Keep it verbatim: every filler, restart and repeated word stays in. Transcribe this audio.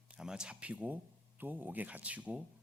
아마 잡히고 또 옥에 갇히고.